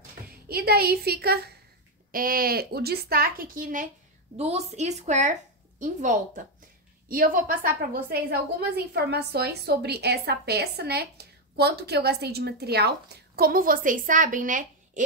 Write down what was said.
E daí fica o destaque aqui, né, dos square em volta. E eu vou passar pra vocês algumas informações sobre essa peça, né? Quanto que eu gastei de material. Como vocês sabem, né?